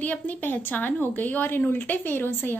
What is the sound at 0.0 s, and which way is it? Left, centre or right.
A woman's voice, left.